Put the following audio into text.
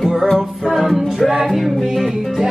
World from dragging me down.